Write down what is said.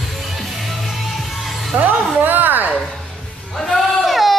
Oh my!